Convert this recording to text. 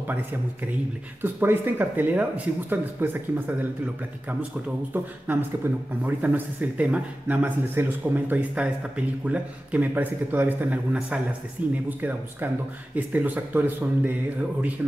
Parecía muy creíble. Entonces por ahí está en cartelera y si gustan después aquí más adelante lo platicamos con todo gusto, nada más que bueno, como ahorita no ese es el tema, nada más se los comento, ahí está esta película que me parece que todavía está en algunas salas de cine, Búsqueda Buscando. Los actores son de origen